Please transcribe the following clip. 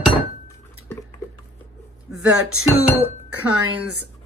The two kinds